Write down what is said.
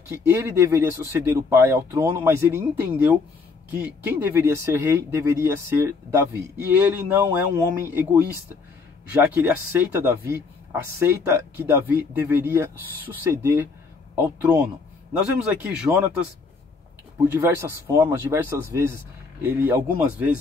Que ele deveria suceder o pai ao trono, mas ele entendeu que quem deveria ser rei deveria ser Davi. E ele não é um homem egoísta, já que ele aceita Davi, aceita que Davi deveria suceder ao trono. Nós vemos aqui Jonatas por diversas formas, diversas vezes, ele algumas vezes.